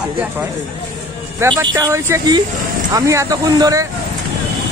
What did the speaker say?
ব্যাপারটা হয়েছে কি, আমি এতক্ষণ ধরে।